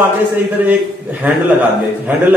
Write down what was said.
आगे से इधर एक हैंडल लगा दिया। हैंडल।